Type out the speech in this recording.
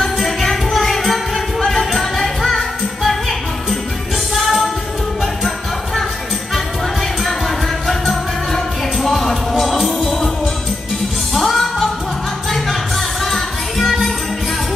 เสือแก้มหัวให้รักเพียงหัวเราเลยค่ะเปิดให้หอมถึงลูกเราลูกคนก็ต้องหักหากหัวไหลมาหัวหักก็ต้องมาเอาเกียรติพ่อโต พอบอกหัวเอาไปปากปากปากไหลหน้าไหลหันไปหน้า